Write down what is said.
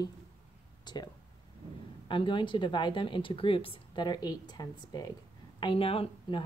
2. I'm going to divide them into groups that are 8 tenths big. I now know